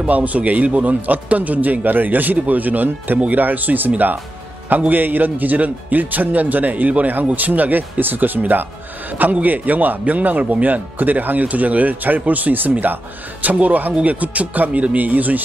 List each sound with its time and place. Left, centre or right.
0.0 s a man's voice: right